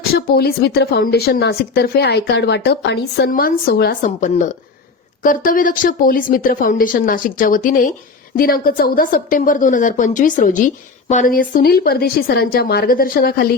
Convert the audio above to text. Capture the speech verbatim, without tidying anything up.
Police मित्र foundation नाशिकतर्फे I card वाटप आणि सन्मान सोहळा संपन्न. कर्तव्यदक्ष पोलीस मित्र फाउंडेशन नाशिकच्या वतीने दिनांक चौदा सप्टेंबर दोन हजार पंचवीस रोजी माननीय सुनील परदेशी सरांच्या मार्गदर्शनाखाली.